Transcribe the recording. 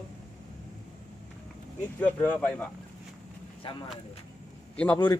Ini jual berapa Pak ini, Pak? Sama itu. 50.000.